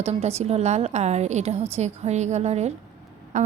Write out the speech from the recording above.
প্রথমটা ছিল লাল আর এটা হচ্ছে খয়েরি কালারের।